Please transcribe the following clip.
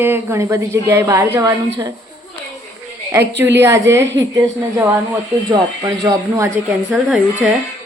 ઘણી બધી જગ્યાએ બહાર જવાનું છે. એકચ્યુઅલી આજે હિતેશને જવાનું હતું જોબ, પણ જોબનું આજે કેન્સલ થયું છે.